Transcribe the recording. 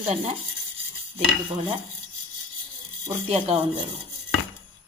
തന്നെ ഇതുപോലെ വൃത്തിയാക്കാവുന്നതേ ഉള്ളൂ.